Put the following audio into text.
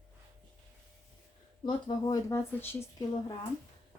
Лот вагою 26 кг.